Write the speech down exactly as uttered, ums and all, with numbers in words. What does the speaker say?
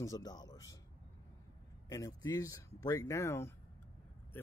Of dollars. And if these break down,